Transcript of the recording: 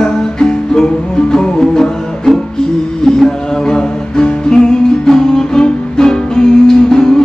ここは沖縄。